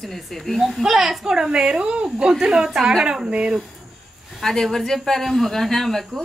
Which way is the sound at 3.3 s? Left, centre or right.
Right.